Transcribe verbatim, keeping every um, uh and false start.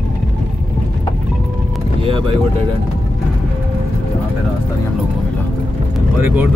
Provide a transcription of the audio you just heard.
ये है भाई वो डेड एंड, यहाँ पे रास्ता नहीं हम लोगों को मिला। और एक और।